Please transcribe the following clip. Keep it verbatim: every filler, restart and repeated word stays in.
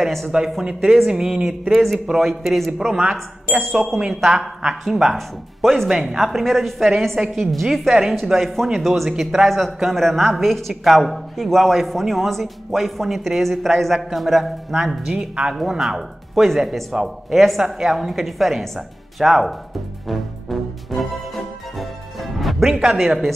Diferenças do iPhone treze mini, treze Pro e treze Pro Max, é só comentar aqui embaixo. Pois bem, a primeira diferença é que, diferente do iPhone doze, que traz a câmera na vertical igual ao iPhone onze, o iPhone treze traz a câmera na diagonal. Pois é, pessoal, essa é a única diferença. Tchau! Brincadeira, pessoal.